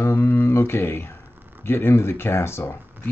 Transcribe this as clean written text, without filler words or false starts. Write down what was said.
Okay, get into the castle.